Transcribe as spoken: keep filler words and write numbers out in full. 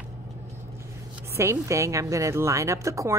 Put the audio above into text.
Same thing, I'm gonna line up the corner.